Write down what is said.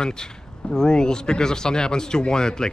Rules, because if something happens to one, it like